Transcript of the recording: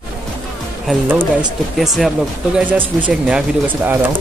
Hello guys, तो कैसे आप लोग? तो गाइस आज फिर से एक नया वीडियो के साथ आ रहा हूँ।